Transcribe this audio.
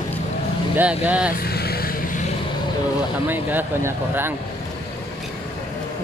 Udah guys. Tuh ramai guys, banyak orang.